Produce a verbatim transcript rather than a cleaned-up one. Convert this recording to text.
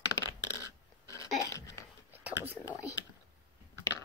Eh, my toe's in the way.